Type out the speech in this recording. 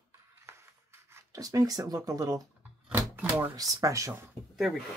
Just makes it look a little more special. There we go.